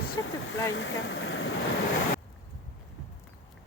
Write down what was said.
Ще тепленьке.